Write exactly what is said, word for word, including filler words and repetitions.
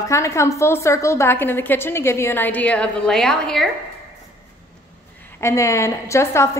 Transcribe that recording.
I've kind of come full circle back into the kitchen to give you an idea of the layout here. And then just off the